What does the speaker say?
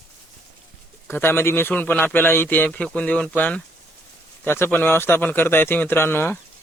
खतामध्ये मिसळून पण आपल्याला इथे फेकून देऊन पण त्याचं पण व्यवस्थापन करता येते मित्रांनो.